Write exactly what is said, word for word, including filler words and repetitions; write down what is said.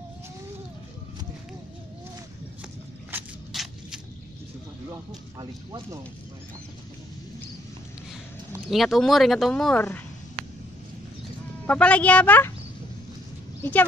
Sumpah dulu aku paling kuat loh. Ingat umur, ingat umur. Papa lagi apa? Ica.